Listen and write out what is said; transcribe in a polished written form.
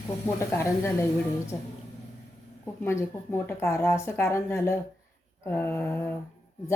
खूप मोठं कारण झालं आहे व्हिडिओचं. खूप म्हणजे खूप मोठं असं कारण झालं.